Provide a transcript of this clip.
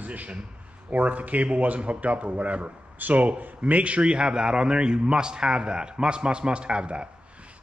Position, or if the cable wasn't hooked up or whatever. So make sure you have that on there. You must have that. Must, must, must have that.